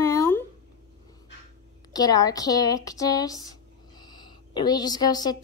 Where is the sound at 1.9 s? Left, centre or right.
Centre.